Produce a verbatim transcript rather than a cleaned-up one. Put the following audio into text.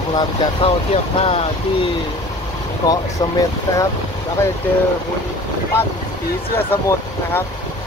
กำลังจะเข้าเทียบท่าที่ เกาะเสม็ดนะครับ แล้วก็จะเจอหุ่นปั้นผีเสื้อสมุทรนะครับ